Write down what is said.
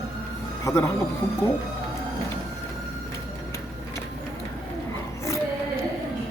바다를 한가득 품고.